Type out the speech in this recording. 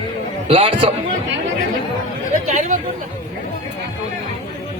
Lad.